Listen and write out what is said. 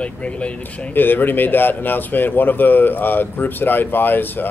regulated exchange? Yeah, they've already made that announcement. One of the groups that I advise,